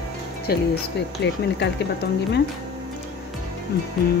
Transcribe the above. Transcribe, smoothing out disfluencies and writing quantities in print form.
चलिए इसको एक प्लेट में निकाल के बताऊंगी मैं।